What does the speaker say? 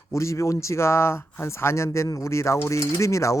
우리 집에 온 지가 한 4년 된 우리 라울이, 이름이 라울.